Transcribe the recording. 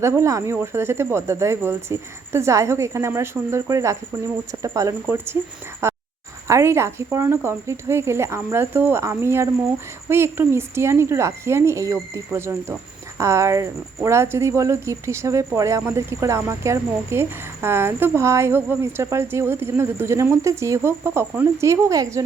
বলে আমি ওর সাথে সাথে বড়দাদাই বলছি। তো যাই হোক, এখানে আমরা সুন্দর করে রাখি পূর্ণিমা উৎসবটা পালন করছি। আর এই রাখি পরানো কমপ্লিট হয়ে গেলে আমরা তো আমি আর মৌ ওই একটু মিষ্টি আনি, একটু রাখি আনি, এই অবধি পর্যন্ত। আর ওরা যদি বলো গিফট হিসাবে পরে আমাদের কী করে, আমাকে আর মৌকে, তো ভাই হোক বা মিস্টার পাল, যে ওদের দুজনের মধ্যে যে হোক বা কখনো যে হোক একজন।